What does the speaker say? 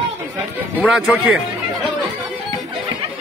Umran çok iyi.